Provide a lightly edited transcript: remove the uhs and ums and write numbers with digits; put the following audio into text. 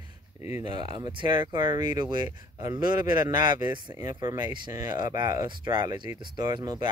You know, I'm a tarot card reader with a little bit of novice information about astrology. The stars move, but